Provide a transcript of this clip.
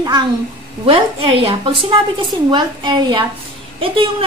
Ang wealth area. Pag sinabi kasing wealth area, ito yung